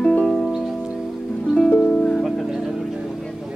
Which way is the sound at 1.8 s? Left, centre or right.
Left.